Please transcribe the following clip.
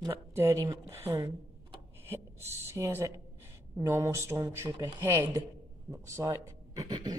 Dirty, he has a normal stormtrooper head, looks like.